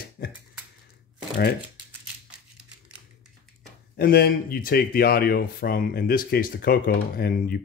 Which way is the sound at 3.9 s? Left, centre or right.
Left.